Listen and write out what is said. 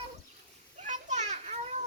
ถ้าจะเอา